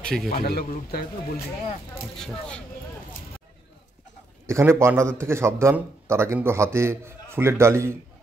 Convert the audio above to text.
ठीक है, पांडा लोग लूटता है तो बोल दीजिए। আচ্ছা আচ্ছা। এখানে পান্ডাদের থেকে সাবধান, তারা কিন্তু হাতে ফুলের ডালি।